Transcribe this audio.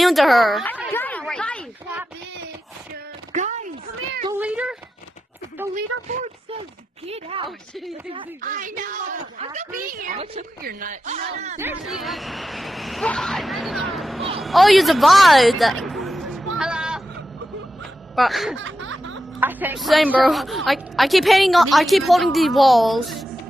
To her. Guys, the leaderboard says get out. I know. I'm gonna be here. I took your nut. There she is. Oh, you survived. Hello. But same, bro. I keep hitting. I keep holding the walls.